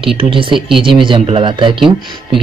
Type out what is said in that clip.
T2G से EG में jump लगाता है। क्यों? क्योंकि।